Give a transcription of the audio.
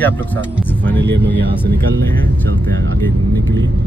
आप लोग साथ। फाइनली हम लोग यहाँ से निकल रहे हैं, चलते हैं आगे घूमने के लिए।